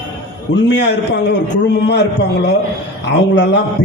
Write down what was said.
உண்மையாக இருப்பாங்க, ஒரு குழுமமாக இருப்பாங்களோ அவங்களெல்லாம்.